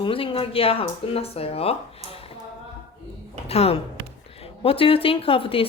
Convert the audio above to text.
좋은 생각이야 하고 끝났어요. 다음. What do you think of this?